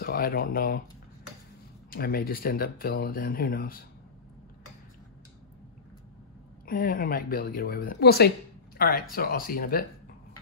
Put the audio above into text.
So I don't know. I may just end up filling it in. Who knows? Yeah, I might be able to get away with it. We'll see. All right, so I'll see you in a bit.